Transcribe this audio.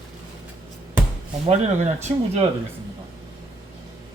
한 마리는 그냥 친구 줘야 되겠습니다.